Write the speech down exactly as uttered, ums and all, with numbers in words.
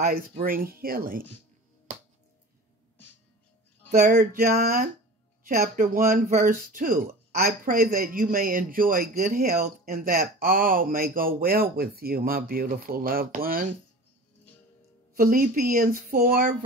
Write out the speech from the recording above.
Bring healing. Third John chapter one, verse two. I pray that you may enjoy good health and that all may go well with you, my beautiful loved ones. Philippians four,